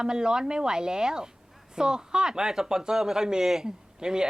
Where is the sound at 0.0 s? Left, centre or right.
Centre.